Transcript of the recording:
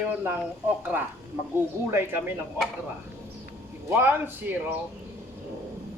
Ng okra. Magugulay kami ng okra. 1-0.